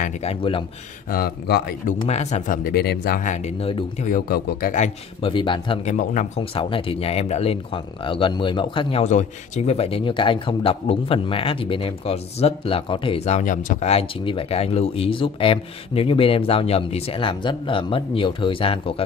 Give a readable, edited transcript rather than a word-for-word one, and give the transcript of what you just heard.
Thì các anh vui lòng gọi đúng mã sản phẩm để bên em giao hàng đến nơi đúng theo yêu cầu của các anh. Bởi vì bản thân cái mẫu 506 này thì nhà em đã lên khoảng gần 10 mẫu khác nhau rồi. Chính vì vậy nếu như các anh không đọc đúng phần mã thì bên em có rất là có thể giao nhầm cho các anh. Chính vì vậy các anh lưu ý giúp em. Nếu như bên em giao nhầm thì sẽ làm rất là mất nhiều thời gian của các